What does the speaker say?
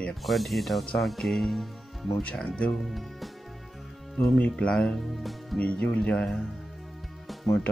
Niam qhuab dhia rau txoj kev mus tshav ntuj, lub me plawv nim yuj lias mus rau.